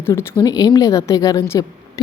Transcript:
తుడుచుకుని ఏం లేదు అత్తయ్య గారు అని చెప్పి.